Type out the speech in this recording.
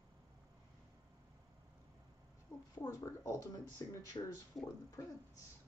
Forsberg Ultimate Signatures for the Preds.